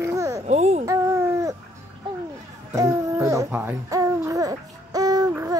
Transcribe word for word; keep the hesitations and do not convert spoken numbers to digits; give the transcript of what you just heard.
Ừ. Tự tự độc thoại.